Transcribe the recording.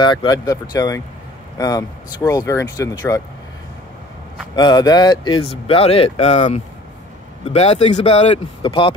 Back, but I did that for towing. Squirrel is very interested in the truck. That is about it. The bad things about it, the pop.